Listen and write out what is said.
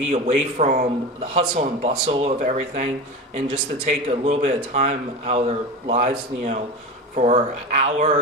Be away from the hustle and bustle of everything, and just to take a little bit of time out of their lives, for an hour.